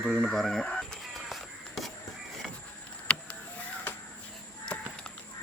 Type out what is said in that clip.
இருக்குன்னு பாருங்கள்.